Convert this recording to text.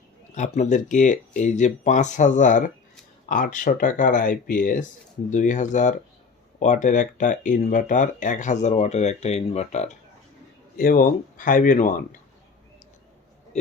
আপনাদেরকে এই যে 5800 টাকার আইপিএস, 2000 ওয়াটের একটা ইনভার্টার, 1000 ওয়াটের একটা ইনভার্টার এবং 5 in 1।